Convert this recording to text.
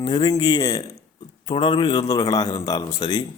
நெருங்கிய தொடர்பில் இருந்தவர்களாக இருந்தாலும் சரி.